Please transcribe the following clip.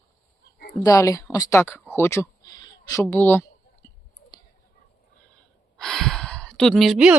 Далі, ось так хочу, щоб було. Тут між білим.